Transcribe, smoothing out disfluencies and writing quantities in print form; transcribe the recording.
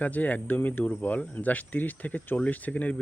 কাজে একদমই দুর্বল, জাস্ট 30 থেকে 40 সেকেন্ডের।